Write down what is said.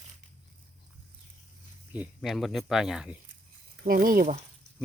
พี่แม่นบนในป่าหญ้าพี่ แม่นมีอยู่บ่